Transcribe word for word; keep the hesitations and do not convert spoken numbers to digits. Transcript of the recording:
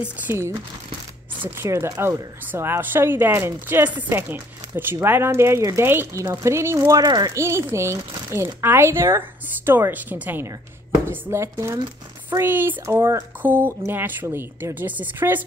Is to secure the odor. So I'll show you that in just a second. But you write on there your date. You don't put any water or anything in either storage container. You just let them freeze or cool naturally. They're just as crisp.